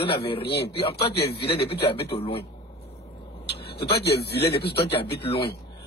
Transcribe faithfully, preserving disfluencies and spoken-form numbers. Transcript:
N'avait rien. Puis toi, tu es vilain et puis tu habites au loin. C'est toi qui es vilain et puis c'est toi qui habites loin.